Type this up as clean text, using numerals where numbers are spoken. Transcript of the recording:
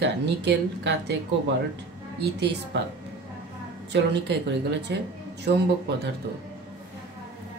Nickel, কাতে cobalt, ইতে ইস্পাত। চলনিকাই করে এগুলো হচ্ছে চৌম্বক পদার্থ।